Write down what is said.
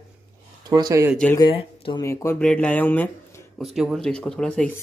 थोड़ा सा ये जल गया है, तो मैं एक और ब्रेड लाया हूँ मैं उसके ऊपर, तो इसको थोड़ा सा इस।